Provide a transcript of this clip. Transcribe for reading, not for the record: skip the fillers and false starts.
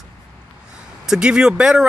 To give you a better